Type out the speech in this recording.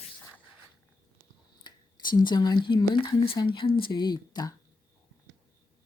진정한 힘은 항상 현재에 있다.